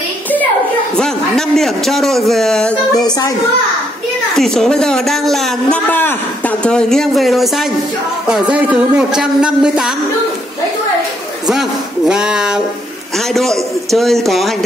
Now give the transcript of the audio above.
Vâng, 5 điểm cho đội xanh. Tỷ số bây giờ đang là 5-3, tạm thời nghiêng về đội xanh ở giây thứ 158. Vâng, và hai đội chơi có hành.